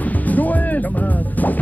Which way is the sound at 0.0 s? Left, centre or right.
Left.